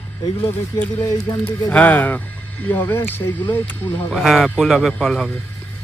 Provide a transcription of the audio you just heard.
এইগুলো বেঁকিয়ে দিলে এইখান থেকে হ্যাঁ কি হবে, সেইগুলোই ফুল হবে। হ্যাঁ, ফুল হবে, ফল হবে।